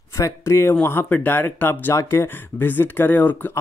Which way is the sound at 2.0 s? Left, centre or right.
Left.